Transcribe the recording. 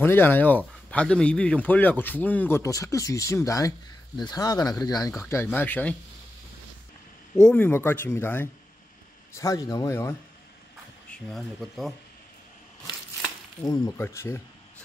보내잖아요. 받으면 입이 좀 벌려갖고 죽은 것도 섞일 수 있습니다. 근데 상하거나 그러진 않으니까 걱정하지 마십시오. 오미 먹갈치입니다. 사지 넘어요. 보시면 이것도 오미 먹갈치.